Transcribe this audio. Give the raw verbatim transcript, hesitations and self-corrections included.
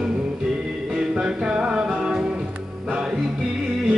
一旦甲人来。